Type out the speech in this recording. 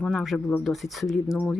Вона вже була в досить солідному.